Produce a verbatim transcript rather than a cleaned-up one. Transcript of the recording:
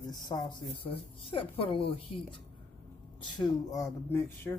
This sauce is. So just put a little heat to uh, the mixture.